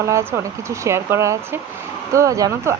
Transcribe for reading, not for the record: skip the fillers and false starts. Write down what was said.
আছে, অনেক কিছু শেয়ার করা আছে। তো জানো তো।